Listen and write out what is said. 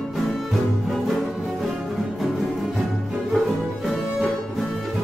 (no speech)